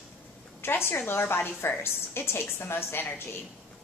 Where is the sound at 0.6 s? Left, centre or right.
Left.